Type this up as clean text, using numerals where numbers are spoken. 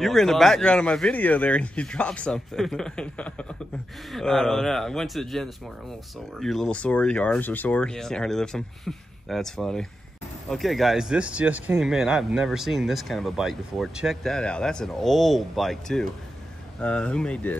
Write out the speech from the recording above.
You were in the background of my video there and you dropped something. I know. I don't know. I went to the gym this morning. I'm a little sore. You're a little sore? Your arms are sore? Yeah. You can't hardly lift them? That's funny. Okay, guys, this just came in. I've never seen this kind of a bike before. Check that out. That's an old bike, too. Who made this?